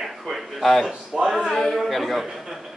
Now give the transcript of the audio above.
Quick. Hi. Why is I gotta go.